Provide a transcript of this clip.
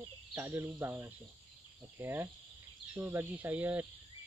Tak ada lubang langsung. Okey. So bagi saya.